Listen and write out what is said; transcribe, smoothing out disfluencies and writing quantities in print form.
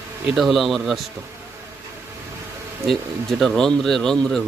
এটা হলো আমার রাষ্ট্র, যেটা রন্ধ্রে রন্ধ্রে।